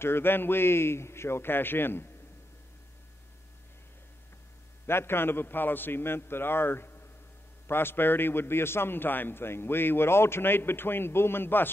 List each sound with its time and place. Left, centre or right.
0.0 s a man's voice: left
4.8 s a man's voice: left